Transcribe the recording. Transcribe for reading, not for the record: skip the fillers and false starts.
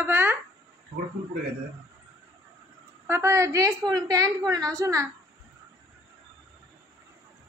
বাবা ঠাকুরের ফুল পড়ে গেছে। পাপা ড্রেস পরে, প্যান্ট পরে নাও শোনা।